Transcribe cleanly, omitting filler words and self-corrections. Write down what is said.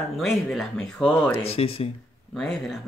No es de las mejores. Sí, sí. No es de las